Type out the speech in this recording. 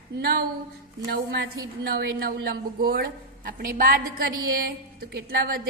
9. 9માંથી નવે નવ લંબગોળ આપણે બાદ કરીએ તો કેટલા વધે?